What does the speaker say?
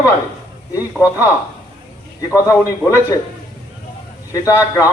পারে। এই কথা, যে কথা উনি বলেছেন, সেটা গ্রাম।